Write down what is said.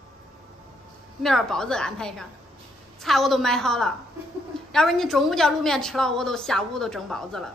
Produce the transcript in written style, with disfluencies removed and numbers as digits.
明儿包子安排上，菜我都买好了。要不然你中午叫卤面吃了，我都下午都蒸包子了。